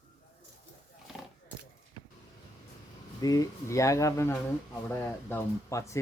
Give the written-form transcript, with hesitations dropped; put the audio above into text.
ഇത് ലിയാ ഗാർഡൻ ആണ്. അവിടെ പച്ച.